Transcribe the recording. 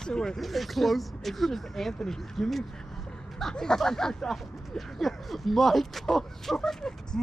Close. It's just Anthony. Give me $500. Michael Jordan.